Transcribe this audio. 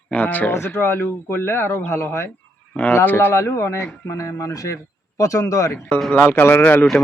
আর অজটো আলু করলে আরো ভালো হয়। লাল লাল আলু অনেক মানে মানুষের পছন্দ আর কি। লাল কালারের আলুটা।